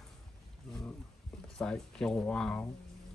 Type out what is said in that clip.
Sai kyo wow.